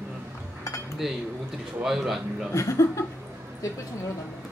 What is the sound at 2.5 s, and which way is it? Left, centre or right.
Speech, left.